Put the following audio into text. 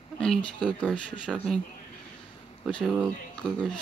I need to go grocery shopping, which I will go grocery.